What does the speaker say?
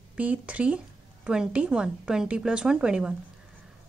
P3 21, 20 plus 1 21।